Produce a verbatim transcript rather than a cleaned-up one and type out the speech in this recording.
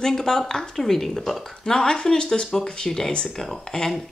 Think about after reading the book. Now, I finished this book a few days ago and